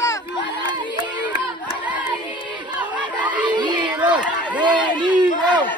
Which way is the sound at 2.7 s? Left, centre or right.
Centre.